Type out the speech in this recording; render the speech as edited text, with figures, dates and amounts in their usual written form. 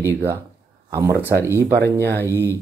അമൃത്സർ, ഈ പറഞ്ഞ ഈ